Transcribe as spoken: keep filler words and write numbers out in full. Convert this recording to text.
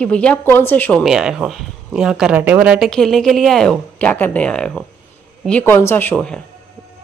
कि भैया आप कौन से शो में आए हो, यहाँ कराटे वराटे खेलने के लिए आए हो, क्या करने आए हो, ये कौन सा शो है।